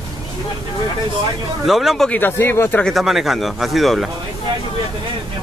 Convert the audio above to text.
Dobla un poquito, así muestra que estás manejando. Así dobla.